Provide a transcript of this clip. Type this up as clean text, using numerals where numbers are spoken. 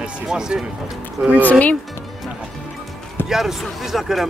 Frumoase. Mulțumim! Iar surpriza care am